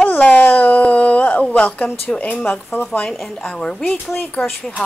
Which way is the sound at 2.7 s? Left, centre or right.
Left.